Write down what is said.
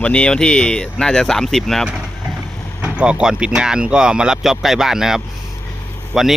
วันนี้วันที่น่าจะ 30 นะครับ ก็ก่อนปิดงานก็มารับจ็อบใกล้บ้านนะครับ วันนี้